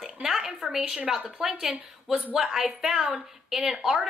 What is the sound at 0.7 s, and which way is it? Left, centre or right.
A woman's voice, centre.